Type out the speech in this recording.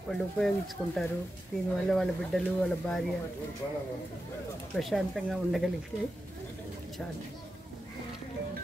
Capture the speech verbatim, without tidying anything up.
వాళ్ళు ఉపయోగించుకుంటారు. దీనివల్ల వాళ్ళ బిడ్డలు, వాళ్ళ భార్య ప్రశాంతంగా ఉండగలిగితే చాలు.